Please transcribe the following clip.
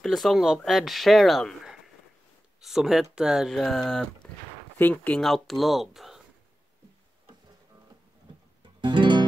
Spille sang av Ed Sheeran som heter Thinking Out Loud.